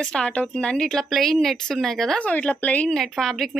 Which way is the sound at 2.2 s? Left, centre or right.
Left.